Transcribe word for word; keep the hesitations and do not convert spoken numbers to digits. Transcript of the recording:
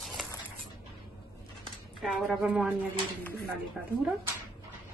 Ahora vamos a añadir la levadura.